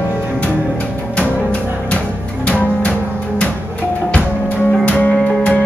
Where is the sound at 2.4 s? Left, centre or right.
Left.